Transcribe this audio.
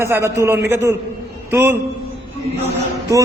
Saiba tul, on miká tul. Tul. Tul.